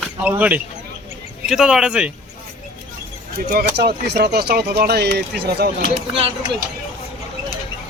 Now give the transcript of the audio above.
अवघड आहे. किती तोड्याचं आहे? तिसरा चौथा तोडा आहे, तिसरा चौथा.